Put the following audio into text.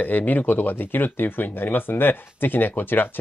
見ることができるっていう風になりますんで、ぜひね、こちらチェ